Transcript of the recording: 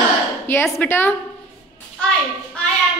Yes, beta. I am.